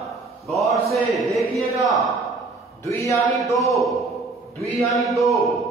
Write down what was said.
गौर से देखिएगा, द्वि यानी दो, द्वि यानी दो।